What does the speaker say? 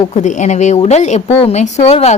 போக்குது. எனவே உடல் எப்பவுமே சோர்வாக.